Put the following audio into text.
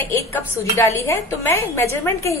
1 cup सूजी डाली है, तो मैं मेजरमेंट के